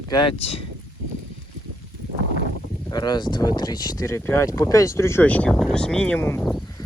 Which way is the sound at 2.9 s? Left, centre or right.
Centre.